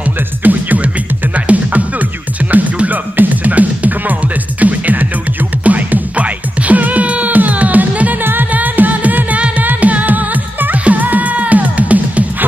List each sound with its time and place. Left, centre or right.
0.4 s music: right